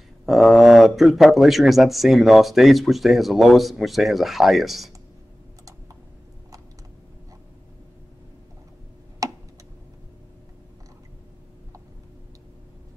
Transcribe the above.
Prison population rate is not the same in all states. Which state has the lowest and which state has the highest?